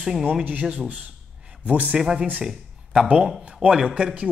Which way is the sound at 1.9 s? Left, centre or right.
Centre.